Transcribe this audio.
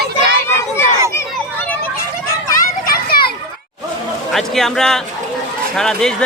আজকে আমরা সারা দেশব্যাপী।